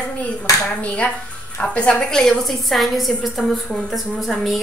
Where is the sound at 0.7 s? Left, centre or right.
Centre.